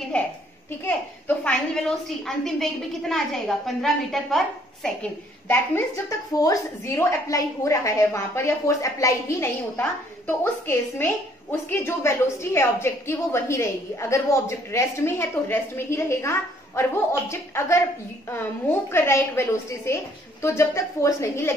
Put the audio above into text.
है, ठीक है। तो फाइनल वेलोसिटी, अंतिम वेग भी कितना आ जाएगा, 15 metre per second. That means जब तक force zero apply हो रहा है वहां पर, या फोर्स अप्लाई ही नहीं होता, तो उस केस में उसकी जो वेलोसिटी है ऑब्जेक्ट की वो वही रहेगी। अगर वो ऑब्जेक्ट रेस्ट में है तो रेस्ट में ही रहेगा, और वो ऑब्जेक्ट अगर मूव कर रहा है एक वेलोसिटी से, तो जब तक फोर्स नहीं लगे।